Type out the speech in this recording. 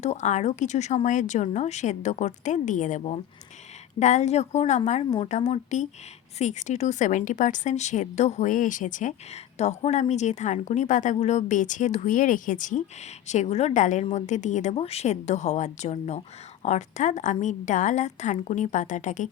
তো আরও কিছু সময়ের জন্য সেদ্ধ করতে দিয়ে দেব। ডাল যখন আমার মোটামুটি 60 to 70% সেদ্ধ হয়ে এসেছে, তখন আমি যে থানকুনি পাতাগুলো বেছে ধুয়ে রেখেছি সেগুলো ডালের মধ্যে দিয়ে দেবো সেদ্ধ হওয়ার জন্য। অর্থাৎ আমি ডাল আর থানকুনি পাতাটাকে।